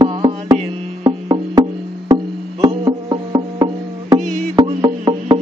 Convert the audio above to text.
灵无伊。